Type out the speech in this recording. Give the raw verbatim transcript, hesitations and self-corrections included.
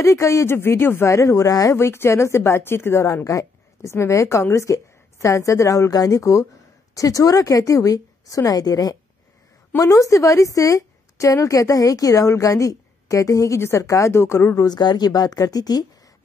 का ये जो वीडियो वायरल हो रहा है वो एक चैनल से बातचीत के दौरान का है, जिसमें वह कांग्रेस के सांसद राहुल गांधी को छिछोरा कहते हुए सुनाई दे रहे हैं। मनोज तिवारी से चैनल कहता है कि राहुल गांधी कहते हैं कि जो सरकार दो करोड़ रोजगार की बात करती थी।